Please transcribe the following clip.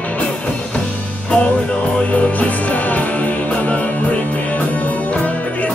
All in all, you're just another brick in the wall. If you